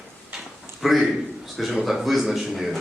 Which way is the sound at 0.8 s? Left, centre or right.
Centre.